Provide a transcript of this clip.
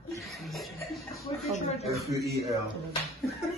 F-U-E-L.